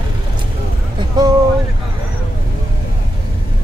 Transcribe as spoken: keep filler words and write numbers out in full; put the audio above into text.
Oh.